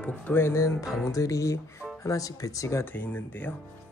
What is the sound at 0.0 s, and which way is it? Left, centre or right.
Speech, left.